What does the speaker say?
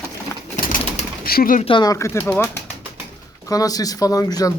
Şurada bir tane arka tepe var. Kanat sesi falan güzel.